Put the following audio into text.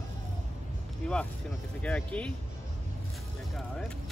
Y va, sino que se quede aquí y acá, a ver.